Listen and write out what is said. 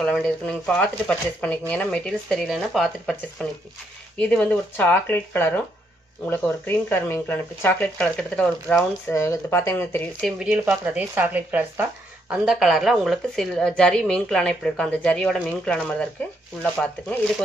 சொல்ல வேண்டியது. நீங்கள் பார்த்துட்டு பர்ச்சேஸ் பண்ணிக்கோங்க. ஏன்னா மெட்டீரியல்ஸ் தெரியலன்னா பார்த்துட்டு பர்ச்சேஸ் பண்ணிக்கோங்க. இது வந்து ஒரு சாக்லேட் கலரும் உங்களுக்கு ஒரு cream colour mink colour, chocolate colour கிட்டத்தட்ட ஒரு ப்ரௌன்ஸ். இது பார்த்தீங்கன்னா தெரியும், சேம் வீடியோவில் பார்க்குற அதே சாக்லேட் கலர்ஸ் தான். அந்த கலரில் உங்களுக்கு ஜரி மிங்கிளான எப்படி இருக்கும், அந்த ஜரியோட மிங்கிளான மாதிரி தான் இருக்குது. ஃபுல்லாக பார்த்துக்குங்க. இதுக்கு.